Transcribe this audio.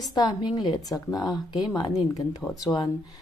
Krista hming leh chakna a keimahnin kan thawh chuan.